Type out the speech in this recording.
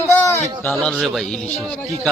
কি কালার রে ভাই ইলিশের, কি।